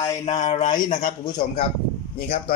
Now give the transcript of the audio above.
นาไรนะครับคุณผู้ชมครับนี่ครับตอน